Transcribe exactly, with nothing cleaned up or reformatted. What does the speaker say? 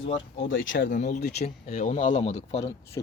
Var. O da içeriden olduğu için e, onu alamadık. Farın.